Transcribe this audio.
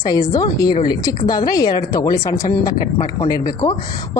ಸೈಜ್ದು ಈರುಳ್ಳಿ, ಚಿಕ್ಕದಾದರೆ 2 ತೊಗೊಳ್ಳಿ, ಸಣ್ಣ ಸಣ್ಣದಾಗಿ ಕಟ್ ಮಾಡ್ಕೊಂಡಿರಬೇಕು.